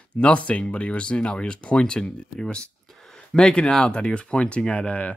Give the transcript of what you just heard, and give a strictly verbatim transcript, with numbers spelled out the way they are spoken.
nothing, but he was, you know, he was pointing, he was making it out that he was pointing at a.